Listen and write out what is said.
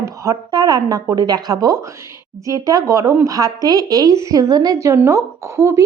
ভর্তা রান্না করে দেখাবো, যেটা গরম ভাতে এই সিজনের জন্য খুবই।